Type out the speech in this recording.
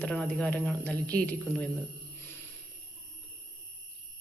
അധികാരങ്ങൾ നൽകിയിരിക്കുന്നു എന്ന്.